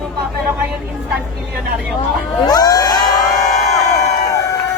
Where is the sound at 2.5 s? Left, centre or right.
Left.